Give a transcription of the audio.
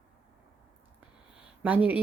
만일 이